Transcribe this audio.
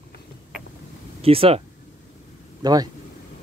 Киса, давай.